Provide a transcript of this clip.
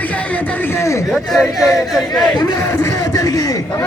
எச்சரிக்கை, எச்சரிக்கை, எச்சரிக்கை. தமிழக அரசுக்கு எச்சரிக்கை.